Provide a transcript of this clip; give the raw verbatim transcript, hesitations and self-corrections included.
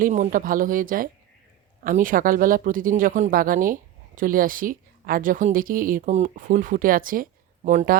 মনটা ভালো হয়ে যায়। আমি সকালবেলা প্রতিদিন যখন বাগানে চলে আসি আর যখন দেখি এরকম ফুল ফুটে আছে, মনটা।